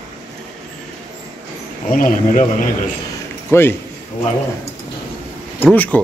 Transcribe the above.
Ona nam je roba najdraža. Koji? Ova Roma. Kruško?